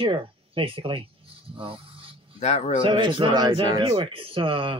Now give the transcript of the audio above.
Here, basically. Well, that really so it's known as Buicks.